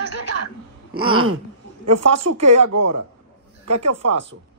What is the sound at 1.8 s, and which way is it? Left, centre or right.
Speech, right.